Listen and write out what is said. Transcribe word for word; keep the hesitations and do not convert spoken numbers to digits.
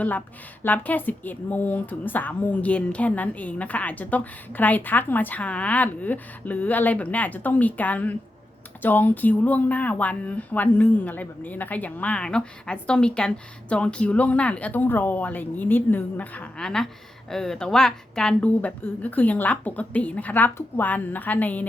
รับรับแค่ สิบเอ็ดโมงถึงสามโมงเย็นแค่นั้นเองนะคะ อาจจะต้องใครทักมาช้าหรือ หรืออะไรแบบนี้อาจจะต้องมีการ จองคิวล่วงหน้าวันวันหนึ่งอะไรแบบนี้นะคะ อย่างมากเนาะอาจจะต้องมีการจองคิวล่วงหน้าหรืออาจต้องรออะไรอย่างนี้นิดนึงนะคะนะเออแต่ว่าการดูแบบอื่นก็คือยังรับปกตินะคะ รับทุกวันนะคะใน